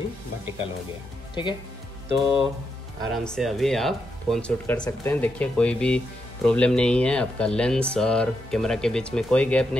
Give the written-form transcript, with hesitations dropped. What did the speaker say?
Vertical हो गया, ठीक है। तो आराम से अभी आप फ़ोन शूट कर सकते हैं। देखिए कोई भी प्रॉब्लम नहीं है, आपका लेंस और कैमरा के बीच में कोई गैप नहीं।